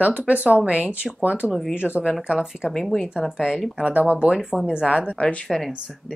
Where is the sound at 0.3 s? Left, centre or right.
Right.